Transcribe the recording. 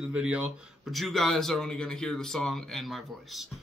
The video, but you guys are only going to hear the song and my voice.